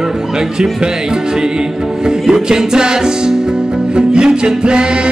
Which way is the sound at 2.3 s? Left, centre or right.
Centre.